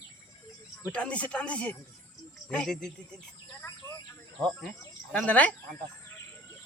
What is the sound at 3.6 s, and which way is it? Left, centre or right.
Bird, left.